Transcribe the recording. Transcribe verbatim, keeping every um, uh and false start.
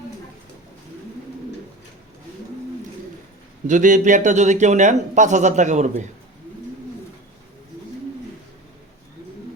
যদি এই পেয়ারটা যদি কেউ নেন পাঁচ হাজার টাকা পড়বে।